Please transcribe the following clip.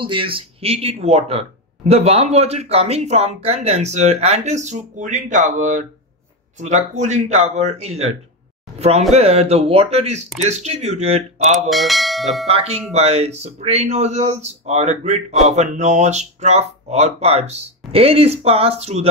This heated water. The warm water coming from condenser enters through cooling tower through the cooling tower inlet, from where the water is distributed over the packing by spray nozzles or a grid of a notched trough or pipes. Air is passed through the